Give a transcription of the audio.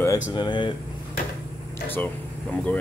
Accident ahead. So I'm gonna go ahead.